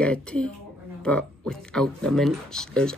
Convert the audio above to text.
Spaghetti, but without the mince, is